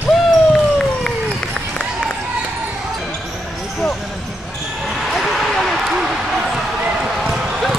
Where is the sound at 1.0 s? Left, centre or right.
Centre.